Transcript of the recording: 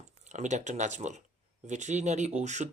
আমি doctor Nazmul, veterinary ঔষধ।